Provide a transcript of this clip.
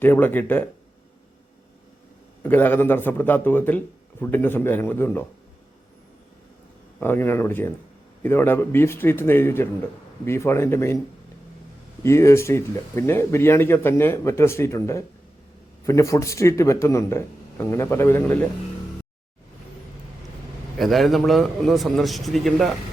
ടേബിളൊക്കെ ഇട്ട് ഗതാഗതം തടസ്സപ്പെടുത്താത്ത വിധത്തിൽ ഫുഡിന്റെ സംവിധാനങ്ങൾ ഇതുണ്ടോ, അതങ്ങനെയാണ് ഇവിടെ ചെയ്യുന്നത്. ഇതവിടെ ബീഫ് സ്ട്രീറ്റ് എന്ന് എഴുതി വെച്ചിട്ടുണ്ട്. ബീഫാണ് അതിന്റെ മെയിൻ ഈ സ്ട്രീറ്റിൽ. പിന്നെ ബിരിയാണിക്ക് തന്നെ മറ്റൊരു സ്ട്രീറ്റുണ്ട്. പിന്നെ ഫുഡ് സ്ട്രീറ്റ് പറ്റുന്നുണ്ട്. അങ്ങനെ പല വിധങ്ങളിൽ ഏതായാലും നമ്മൾ ഒന്ന് സന്ദർശിച്ചിരിക്കേണ്ട.